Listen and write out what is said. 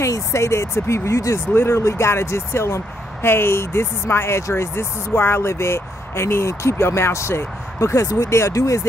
Can't say that to people. You just literally gotta just tell them, hey, this is my address, this is where I live at, and then keep your mouth shut. Because what they'll do is